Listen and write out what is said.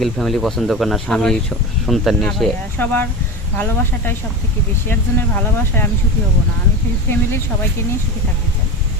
Family পছন্দ করে না, স্বামী সন্তান নিয়ে এসে। সবার ভালোবাসাটাই সব থেকে বেশি। একজনের ভালোবাসায় আমি সুখী হব না, আমি ফ্যামিলির সবাইকে নিয়ে সুখী থাকতে চাই।